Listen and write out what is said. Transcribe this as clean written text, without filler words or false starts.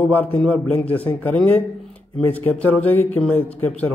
बार तीन बार ब्लिंक जैसे ही करेंगे इमेज कैप्चर हो जाएगी। Image capture.